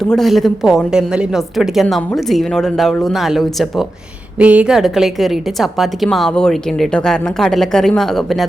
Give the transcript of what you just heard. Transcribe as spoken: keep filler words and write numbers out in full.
കൂടെ വല്ലതും പോണ്ടേ, എന്നാലേ നൊസ്റ്റ് പിടിക്കാൻ നമ്മൾ ജീവനോട് ഉണ്ടാവുള്ളൂ എന്ന് ആലോചിച്ചപ്പോൾ വേഗം അടുക്കളയിൽ കയറിയിട്ട് ചപ്പാത്തിക്ക് മാവ് കുഴക്കുന്നുണ്ട് കേട്ടോ. കാരണം കടലക്കറി പിന്നെ.